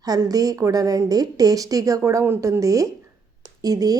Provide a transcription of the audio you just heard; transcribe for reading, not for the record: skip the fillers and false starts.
Healthy కూడానండి, టేస్టీగా కూడా ఉంటుంది ఇది.